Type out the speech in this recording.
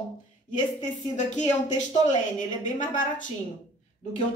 E esse tecido aqui é um textolene, ele é bem mais baratinho do que um